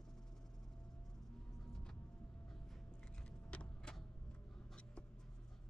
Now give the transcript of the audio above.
(no speech)